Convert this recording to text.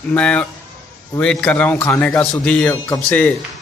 मैं वेट कर रहा हूँ खाने का, सुधी कब से।